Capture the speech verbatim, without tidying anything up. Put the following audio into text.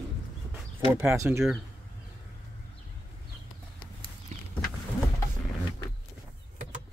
Four passenger.